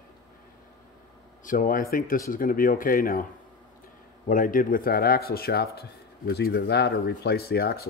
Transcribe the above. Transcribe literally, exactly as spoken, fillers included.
So I think this is gonna be okay now. What I did with that axle shaft was either that or replace the axle.